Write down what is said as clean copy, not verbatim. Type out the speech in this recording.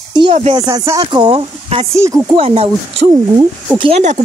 Hiyo pesa zako asikukuwa na uchungu ukienda.